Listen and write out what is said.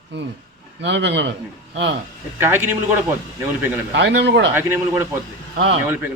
నెమలి పింగళ మీద. కాకినేములు కూడా పోతుంది నెమలి పింగళ మీద. కాకినేములు కూడా. కాకినేములు కూడా పోతుంది నెమలి పింగళ.